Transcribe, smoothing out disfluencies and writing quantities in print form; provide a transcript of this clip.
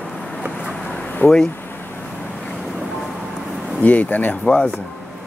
Oi. E aí, tá nervosa?